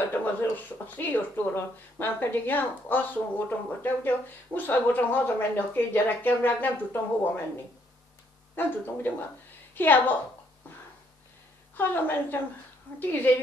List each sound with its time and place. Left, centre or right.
0.9 s a woman's voice: left
8.5 s a woman's voice: left
11.7 s a woman's voice: left